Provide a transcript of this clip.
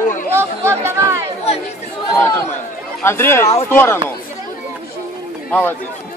Андрей, в сторону. Молодец.